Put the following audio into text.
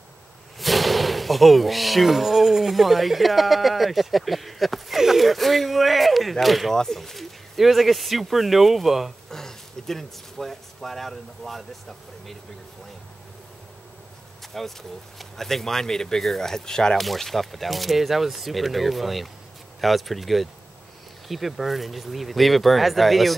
Oh, shoot. Oh my gosh. We win. That was awesome. It was like a supernova. It didn't splat out a lot of this stuff, but it made a bigger flame. That was cool. I think mine made a bigger, I had shot out more stuff, but that one Who cares? That was a made a bigger supernova. flame. That was pretty good. Keep it burning. Just leave it there. Leave it burning. All right, As the video let's.